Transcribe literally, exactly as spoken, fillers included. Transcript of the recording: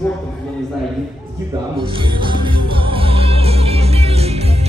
Я не знаю, еда.